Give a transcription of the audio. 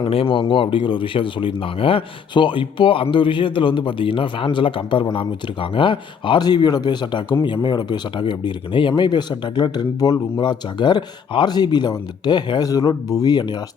Name வாங்குவோம் அப்படிங்கிற ஒரு விஷயத்தை சொல்லியிருந்தாங்க. ஸோ இப்போது அந்த ஒரு விஷயத்தில் வந்து பார்த்தீங்கன்னா ஃபேன்ஸ் எல்லாம் கம்பேர் பண்ண ஆரம்பிச்சிருக்காங்க. ஆர்சிபியோட பேஸ் அட்டாக்கும் எம்ஐயோட பேஸ் அட்டாக்கும் எப்படி இருக்குன்னு. Mi base அட்டாக்கில் Trent Boult, Bumrah, சகர். ஆர்சிபியில் வந்துட்டு ஹேசல்வுட், புவி அண்ட் யாஷ்.